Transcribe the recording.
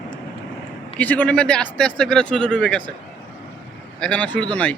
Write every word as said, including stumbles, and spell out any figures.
কিছুক্ষণের মধ্যে আস্তে আস্তে করে সূর্য ডুবে গেছে, এখন আর সূর্য নাই।